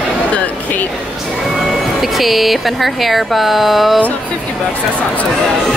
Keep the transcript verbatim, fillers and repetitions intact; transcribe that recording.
The cape. The cape and her hair bow. So fifty bucks, that's not so bad.